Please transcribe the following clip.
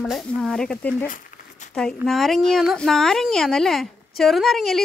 നമ്മൾ നാരകത്തിന്റെ തൈ, നാരങ്ങയാന്നല്ലേ, ചെറുനാരങ്ങയല്ലേ?